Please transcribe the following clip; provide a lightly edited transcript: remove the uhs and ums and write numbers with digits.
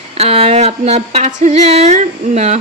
আর আপনার 5000।